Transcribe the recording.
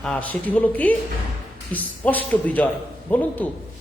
আর সেটি হলো কি? স্পষ্ট বিজয়। বলুন তো।